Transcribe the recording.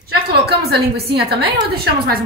Já colocamos a linguicinha também ou deixamos mais um